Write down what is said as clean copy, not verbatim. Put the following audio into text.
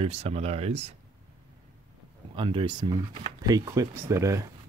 Move some of those. Undo some P-clips that are